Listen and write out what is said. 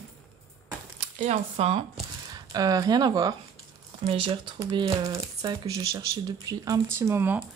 Et enfin, rien à voir, mais j'ai retrouvé ça que je cherchais depuis un petit moment.